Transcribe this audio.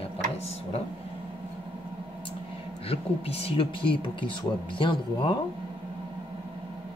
Apparaissent, voilà. Je coupe ici le pied pour qu'il soit bien droit.